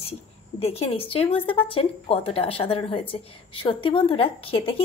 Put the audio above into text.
দেখে নিশ্চয়ই বুঝতে পারছেন কতটা অসাধারণ হয়েছে। সত্যি বন্ধুরা, খেতে।